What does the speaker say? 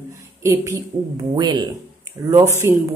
Epi ou bwè l. Lè w fin.